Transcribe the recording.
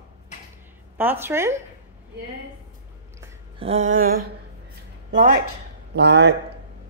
Bathroom? Yes. Light. Light.